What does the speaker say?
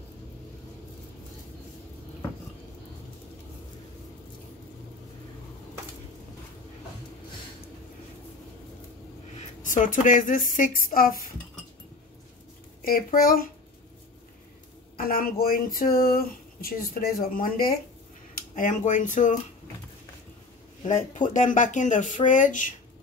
So today is the 6th of April, and I'm going to, which is today's on Monday, I am going to put them back in the fridge.